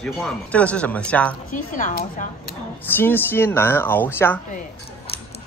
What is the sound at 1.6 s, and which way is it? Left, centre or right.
Speech, left.